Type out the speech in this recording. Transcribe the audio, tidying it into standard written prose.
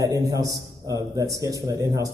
That sketch from that in-house.